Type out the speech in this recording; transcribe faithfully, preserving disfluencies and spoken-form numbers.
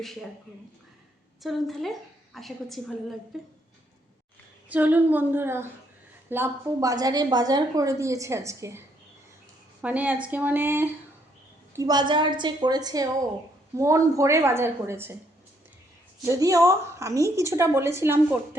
Share করব। চলুন তাহলে, আশা করছি ভালো লাগবে। চলুন বন্ধুরা, লাপ্পু বাজারে বাজার করে দিয়েছে আজকে। মানে আজকে মানে কি বাজার যে করেছে ও, মন ভরে বাজার করেছে। যদিও আমি কিছুটা বলেছিলাম করতে।